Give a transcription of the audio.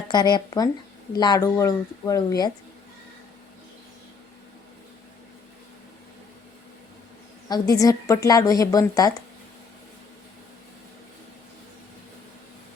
प्रकारे आपण लाडू वळवूयात. अगदी झटपट लाडू हे बनतात.